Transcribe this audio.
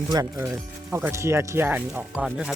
เพื่อนๆ เฮาก็เคลียร์อันนี้ออกก่อนเด้อค่ะ